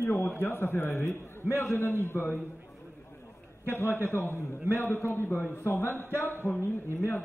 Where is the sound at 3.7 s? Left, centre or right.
Left.